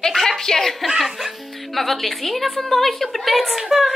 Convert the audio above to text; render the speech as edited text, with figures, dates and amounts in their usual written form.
Ik heb je. Maar wat ligt hier nou voor een balletje op het bed?